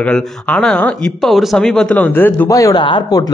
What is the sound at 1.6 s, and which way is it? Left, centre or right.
Speech, centre.